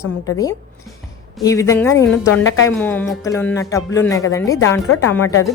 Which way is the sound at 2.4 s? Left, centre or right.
Left.